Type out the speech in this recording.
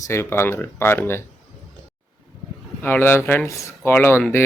சரி பாருங்கள். அவ்வளோதான் ஃப்ரெண்ட்ஸ், கோலம் வந்து.